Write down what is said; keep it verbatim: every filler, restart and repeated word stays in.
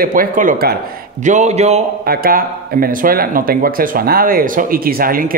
Le puedes colocar. Yo, yo acá en Venezuela no tengo acceso a nada de eso y quizás alguien que